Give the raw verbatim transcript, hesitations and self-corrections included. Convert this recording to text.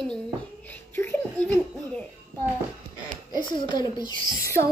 You can even eat it, but this is gonna be so.